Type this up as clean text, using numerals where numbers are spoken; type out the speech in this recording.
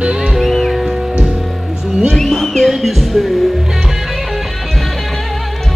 Is when my baby stays.